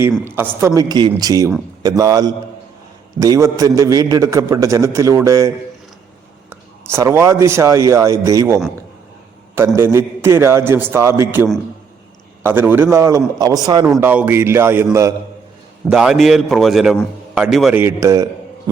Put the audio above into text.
അസ്തമിക്കുകയും ചെയ്യും. എന്നാൽ ദൈവത്തിന്റെ വീണ്ടെടുക്കപ്പെട്ട ജനത്തിലൂടെ സർവാധിശായിയായ ദൈവം തന്റെ നിത്യരാജ്യം സ്ഥാപിക്കും. അതിനൊരു നാളും അവസാനം ഉണ്ടാവുകയില്ല എന്ന് ദാനിയേൽ പ്രവചനം അടിവരയിട്ട്.